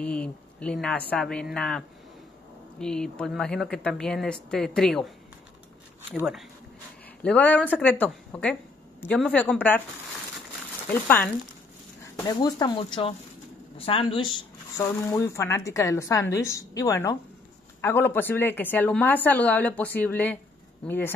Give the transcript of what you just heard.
Linaza, avena y pues imagino que también trigo. Y bueno, les voy a dar un secreto, ¿ok? Yo me fui a comprar el pan. Me gusta mucho los sándwiches, soy muy fanática de los sándwiches. Y bueno, hago lo posible de que sea lo más saludable posible mi desayuno.